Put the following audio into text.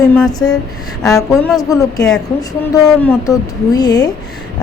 কই মাছগুলোকে এখন সুন্দর মতো ধুয়ে।